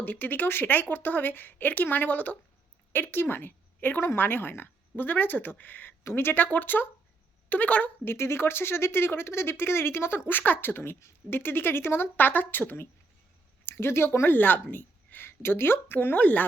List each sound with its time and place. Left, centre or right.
0.0 s speech: left
6.0 s a woman's voice: left
8.0 s a woman's voice: left